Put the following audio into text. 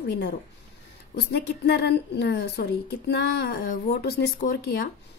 Winner हो। उसने कितना रन, सॉरी, कितना वोट उसने स्कोर किया?